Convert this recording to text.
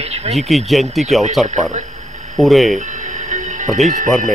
जी की जयंती के अवसर पर पूरे प्रदेश भर में।